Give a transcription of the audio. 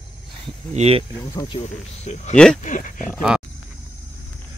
예. 영상 찍으러 오셨어요? 예? 아.